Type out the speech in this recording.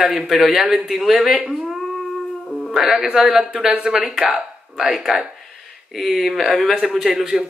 Bien, pero ya el 29, ahora que se adelante una semanica, va y cae. Y a mí me hace mucha ilusión.